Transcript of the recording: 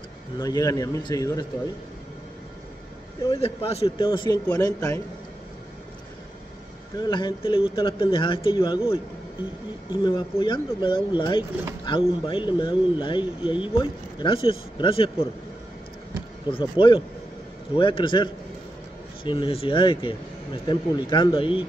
No llega ni a 1000 seguidores todavía. Yo voy despacio, tengo 140, ¿eh? Pero a la gente le gustan las pendejadas que yo hago y me va apoyando, me da un like, hago un baile, me da un like y ahí voy. Gracias, gracias por su apoyo. Yo voy a crecer sin necesidad de que me estén publicando ahí.